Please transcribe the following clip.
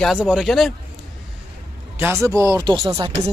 Gazi bor ekan. Gazi bor, 98.